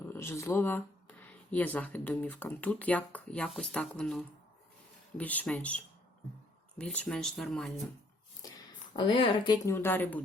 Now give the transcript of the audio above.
Жезлова є захист домівкам. Тут якось так воно більш-менш нормально. Але ракетні удари будуть.